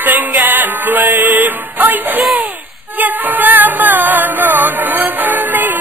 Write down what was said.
Sing and play. Oh yes, yes, come along with me.